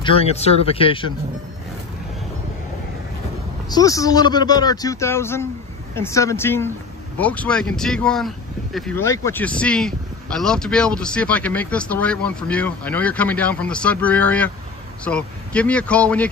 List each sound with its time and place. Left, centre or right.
0.0 s a man's voice: left
3.6 s speech: centre